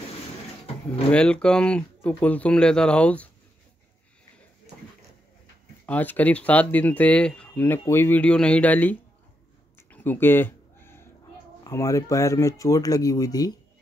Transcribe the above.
Welcome to Kulsum leather house. आज करीब 7 दिन से हमने कोई वीडियो नहीं डाली क्योंकि हमारे पैर में चोट लगी हुई थी।